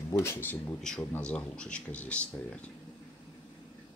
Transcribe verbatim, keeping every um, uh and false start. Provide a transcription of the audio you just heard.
Больше, если будет еще одна заглушечка здесь стоять.